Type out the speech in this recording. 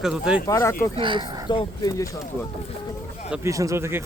Tutaj? Para kochinów 150 zł. 150 zł.